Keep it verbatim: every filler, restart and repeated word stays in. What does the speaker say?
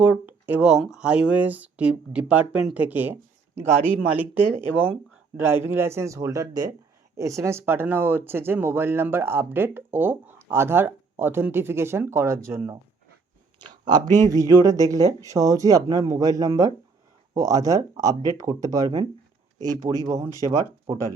এবং highways department থেকে গাড়ির মালিকদের এবং ড্রাইভিং লাইসেন্স হোল্ডারদের S M S পাঠানো হচ্ছে যে mobile number update ও আধার অথেন্টিফিকেশান করার জন্য। আপনি এই ভিডিওটা দেখলে সহজেই আপনার মোবাইল নাম্বার ও আধার আপডেট করতে পারবেন এই পরিবহন সেবার পোর্টালে।